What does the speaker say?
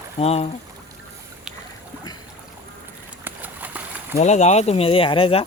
हा, चला जावा तुम्ही. अरे अरे जा.